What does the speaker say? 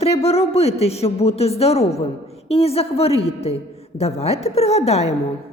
Треба робити, щоб бути здоровим і не захворіти? Давайте пригадаємо.